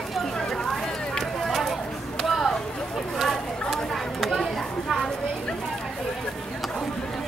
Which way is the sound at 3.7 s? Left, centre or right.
Centre.